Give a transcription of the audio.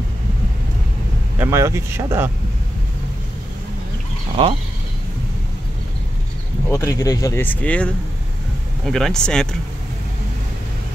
É maior que Quixadá. Ó. Outra igreja ali à esquerda. Um grande centro.